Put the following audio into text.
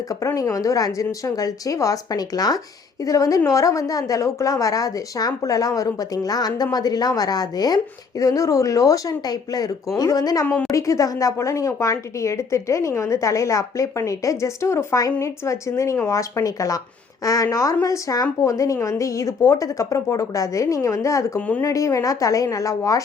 அதுக்கப்புறம் நீங்கள் வந்து ஒரு 5 நிமிஷம் கழித்து வாஷ் பண்ணிக்கலாம். இதில் வந்து நுரை வந்து அந்த அளவுக்குலாம் வராது. ஷாம்புலலாம் வரும் பார்த்தீங்களா, அந்த மாதிரிலாம் வராது. இது வந்து ஒரு லோஷன் டைப்பில் இருக்கும். இது வந்து நம்ம முடிக்கு தகுந்தா போல் நீங்கள் குவான்டிட்டி எடுத்துகிட்டு நீங்கள் வந்து தலையில் அப்ளை பண்ணிவிட்டு ஜஸ்ட் ஒரு 5 மினிட்ஸ் வச்சுருந்து நீங்கள் வாஷ் பண்ணிக்கலாம். நார்மல் ஷாம்பு வந்து நீங்கள் வந்து இது போட்டதுக்கப்புறம் போடக்கூடாது. நீங்கள் வந்து அதுக்கு முன்னாடியே வேணால் தலையை நல்லா வாஷ்.